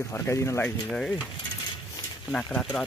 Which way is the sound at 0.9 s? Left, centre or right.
Centre.